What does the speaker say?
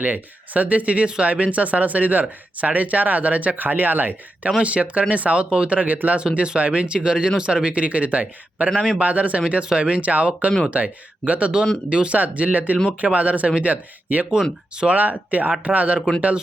आहे. सद्यस्थितीत सोयाबीनचा सरासरी दर 4,500च्या खाली आला आहे. त्यामुळे शेतकऱ्यांनी सावध पवित्रा घेतला असून ते सोयाबीनची गरजेनुसार विक्री करीत आहे. परिणामी बाजार समित्यात सोयाबीनची आवक कमी होत आहे. गत 2 दिवसात जिल्ह्यातील मुख्य बाजार समित्यात एकूण 16,000 ते 18,000 क्विंटल.